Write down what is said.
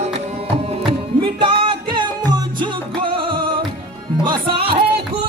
मिटा के मुझको बसा है।